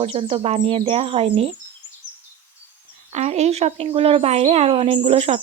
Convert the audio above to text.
পর্যন্ত বানিয়ে দেওয়া হয়নি। আর এই শপিংগুলোর বাইরে আরও অনেকগুলো।